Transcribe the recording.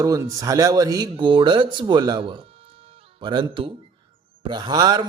करून झाल्यावरही गोडच बोलावं, परंतु प्रहार.